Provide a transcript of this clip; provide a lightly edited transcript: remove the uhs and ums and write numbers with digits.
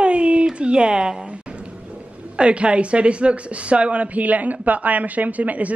Yeah. Okay, so this looks so unappealing, but I am ashamed to admit this